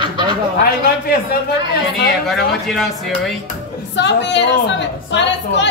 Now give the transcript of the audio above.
Aí vai pensando, vai pensando. Janinha, agora eu vou tirar o seu, hein? Só beira, só beira. Parece que o